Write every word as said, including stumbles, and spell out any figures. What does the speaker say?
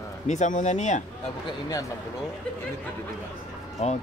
Ni sama dengan ni lah? Ah, bukan, ini enam puluh, ini tujuh puluh lima. Oh.